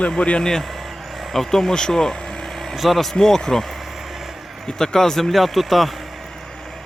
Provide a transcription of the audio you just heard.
Бур'яни, а в тому, що зараз мокро. І така земля тут.